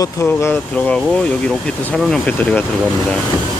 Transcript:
인버터가 들어가고 여기 로피트 산업용 배터리가 들어갑니다.